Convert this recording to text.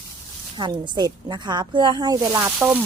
หั่นเสร็จนะคะ เพื่อให้เวลาต้ม